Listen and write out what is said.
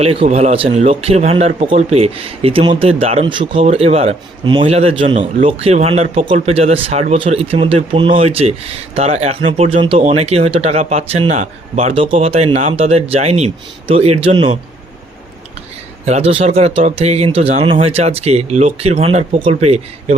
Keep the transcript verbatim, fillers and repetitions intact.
সকলেই খুব ভালো আছেন। লক্ষ্মীর ভাণ্ডার প্রকল্পে ইতিমধ্যে দারুণ সুখবর এবার মহিলাদের জন্য। লক্ষ্মীর ভাণ্ডার প্রকল্পে যাদের ষাট বছর ইতিমধ্যে পূর্ণ হয়েছে, তারা এখনও পর্যন্ত অনেকেই হয়তো টাকা পাচ্ছেন না, বার্ধক্য ভাতায় নাম তাদের যায়নি। তো এর জন্য রাজ্য সরকারের তরফ থেকে কিন্তু জানানো হয়েছে আজকে লক্ষ্মীর ভাণ্ডার প্রকল্পে।